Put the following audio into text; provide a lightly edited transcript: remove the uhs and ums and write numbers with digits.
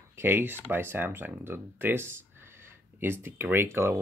case by Samsung. So this is the gray color.